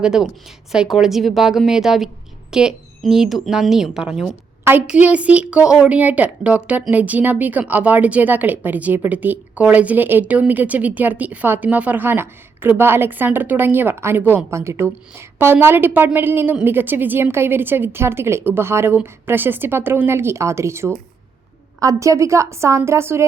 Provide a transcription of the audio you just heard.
സ്വാഗതവും സൈക്കോളജി വിഭാഗം മേധാവി കെ നീതു നന്ദിയും പറഞ്ഞു. IQAC coordinator doctor Najeena Begum award ജേതാക്കളെ പരിചയപ്പെടുത്തി. കോളേജിലെ ഏറ്റവും മികച്ച വിദ്യാർത്ഥി ഫാത്തിമ ഫർഹാന, കൃപ അലക്സാണ്ടർ തുടങ്ങിയവർ അനുഭവം പങ്കിട്ടു. 14 ഡിപ്പാർട്ട്മെന്റിൽ നിന്നും മികച്ച വിജയം കൈവരിച്ച വിദ്യാർത്ഥികളെ ഉപഹാരവും പ്രശസ്തി പത്രവും നൽകി ആദരിച്ചു. അധ്യാപിക സാന്ദ്ര.